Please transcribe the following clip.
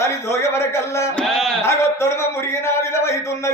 జోగ వరకల్లా అగో తొడమ మురిగిన విధమైతున్నది.